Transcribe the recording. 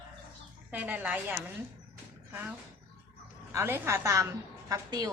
ใส่หลายๆอย่างมัน ข้าว เอาเลยค่ะตามผักติ้ว